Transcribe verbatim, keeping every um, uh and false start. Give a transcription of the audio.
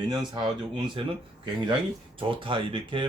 내년 사주 운세는 굉장히 좋다 이렇게.